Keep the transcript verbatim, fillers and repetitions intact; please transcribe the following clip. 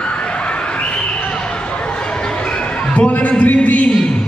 Bola ng Dream Team.